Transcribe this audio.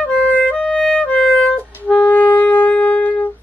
(no speech)